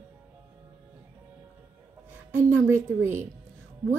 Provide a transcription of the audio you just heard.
And number 3, what